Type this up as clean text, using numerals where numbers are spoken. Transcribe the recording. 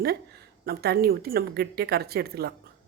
நம்ம தண்ணி ஊற்றி நம்ம கெட்டியாக கரைச்சி எடுத்துக்கலாம்.